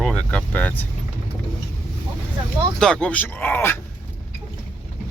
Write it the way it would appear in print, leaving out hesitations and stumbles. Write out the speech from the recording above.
Дороги капець. Заглох. Так, в общем. А!